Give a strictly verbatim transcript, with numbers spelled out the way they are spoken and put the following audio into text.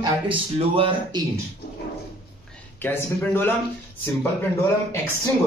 At its lower end. क्या है simple pendulum? Simple pendulum एक स्ट्रिंग।